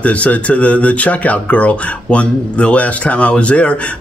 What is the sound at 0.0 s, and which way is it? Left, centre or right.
A man's voice, left.